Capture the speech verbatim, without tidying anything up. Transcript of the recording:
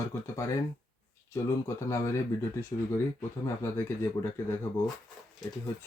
করতে পারেন। চলুন কথা না বেড়ে ভিডিওটি শুরু করি। প্রথমে আপনাদেরকে যে প্রোডাক্টটি দেখাবো এটি হচ্ছে।